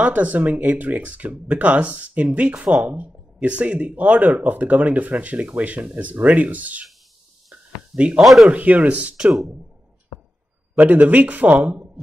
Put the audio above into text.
Not assuming a3x cubed because in weak form, you see the order of the governing differential equation is reduced. The order here is 2, but in the weak form,